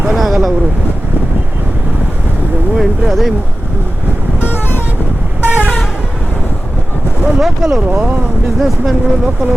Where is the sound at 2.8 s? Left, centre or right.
Centre.